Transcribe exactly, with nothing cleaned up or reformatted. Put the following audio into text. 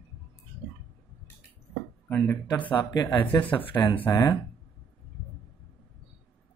Conductors आपके ऐसे substance हैं।